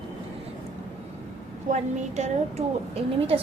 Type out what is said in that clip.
1 metre 2 ఎన్ని metres?